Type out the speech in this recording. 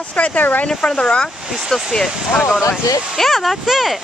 Right there, right in front of the rock. You still see it. It's kind of going away. That's it? Yeah, that's it.